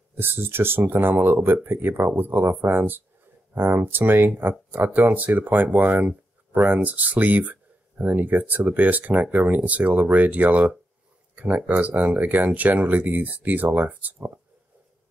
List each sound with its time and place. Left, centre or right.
0.2 s speech: right